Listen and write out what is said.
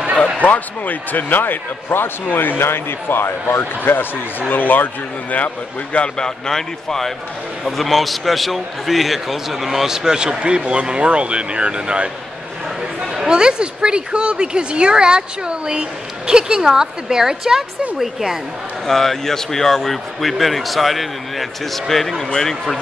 Approximately tonight, approximately 95. Our capacity is a little larger than that, but we've got about 95 of the most special vehicles and the most special people in the world in here tonight. Well, this is pretty cool because you're actually kicking off the Barrett-Jackson weekend. Yes, we are. We've been excited and anticipating and waiting for